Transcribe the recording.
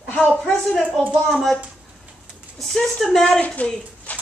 How President Obama systematically